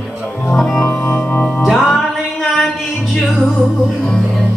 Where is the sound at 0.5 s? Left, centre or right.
Centre.